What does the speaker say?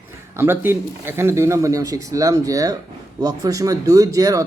আমরা এখানে 2 নম্বর নিয়ম শিখছিলাম যে ওয়াকফের সময় দুই জের।